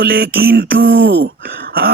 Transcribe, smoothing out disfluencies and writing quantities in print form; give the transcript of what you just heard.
কিন্তু।